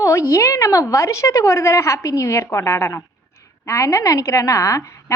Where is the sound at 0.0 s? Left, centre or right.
Left.